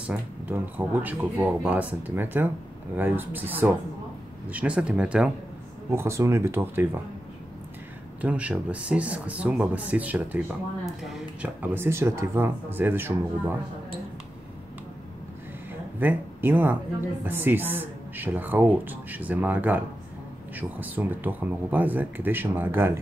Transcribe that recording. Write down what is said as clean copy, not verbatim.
דון חרוט שגובהו 4 סנטימטר, רדיוס בסיסו זה 2 סנטימטר, הוא חסום לי בתוך תיבה. נתנו שהבסיס חסום בבסיס של התיבה. עכשיו, הבסיס של התיבה זה איזשהו מרובע, ואם הבסיס של החרוט, שזה מעגל, שהוא חסום בתוך המרובע הזה, כדי שמעגל